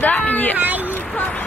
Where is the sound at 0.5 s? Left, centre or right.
Right.